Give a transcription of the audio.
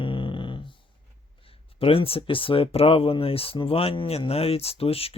В принципі, своє право на існування навіть з точки